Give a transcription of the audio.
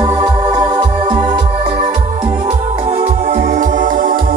(no speech)